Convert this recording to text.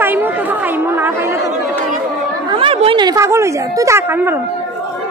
পাইমু তো খাইমু, না পাইলে তো আমার বইন নানি পাগল হয়ে যায়। তুই থাক, আমি পারবো না।